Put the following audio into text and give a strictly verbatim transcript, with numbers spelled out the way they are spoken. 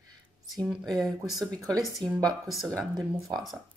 Sim- eh, questo piccolo è Simba, questo grande è Mufasa.